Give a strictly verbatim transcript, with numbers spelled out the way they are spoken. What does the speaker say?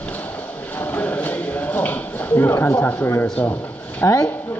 New contact right here as well. Eh?